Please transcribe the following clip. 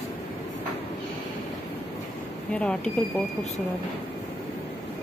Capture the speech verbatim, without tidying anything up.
यार आर्टिकल बहुत खूबसूरत है।